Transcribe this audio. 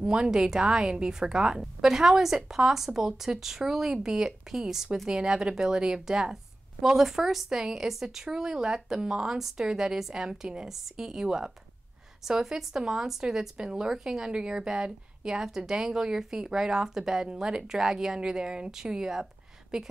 One day die and be forgotten. But how is it possible to truly be at peace with the inevitability of death? Well, the first thing is to truly let the monster that is emptiness eat you up. So if it's the monster that's been lurking under your bed, you have to dangle your feet right off the bed and let it drag you under there and chew you up.